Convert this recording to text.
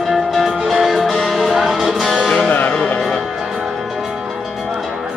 Era una Naruto, perdón.